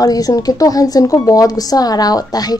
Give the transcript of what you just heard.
और ये सुन के तो हैंसन को बहुत गुस्सा आ रहा होता है।